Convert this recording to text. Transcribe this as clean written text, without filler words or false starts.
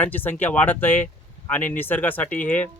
संख्या वाढत आहे आणि निसर्गासाठी हे.